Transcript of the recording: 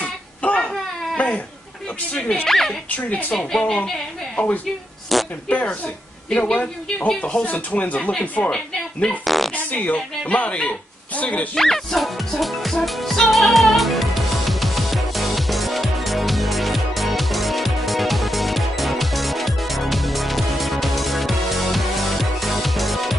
Oh, man, I'm sick of this getting treated so wrong. Always embarrassing. You know what? I hope the Holson twins are looking for a new seal. I'm out of here. I'm sick of this shit. Suck, suck, suck, suck.